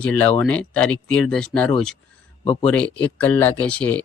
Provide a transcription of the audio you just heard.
જિલ્લાઓને તારીખ 13/10ના રોજ બપોરે 1 કલાકે છે.